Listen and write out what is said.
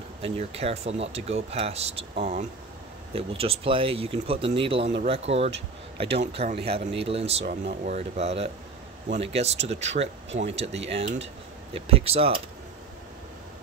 and you're careful not to go past on, it will just play. You can put the needle on the record. I don't currently have a needle in, so I'm not worried about it. When it gets to the trip point at the end, it picks up.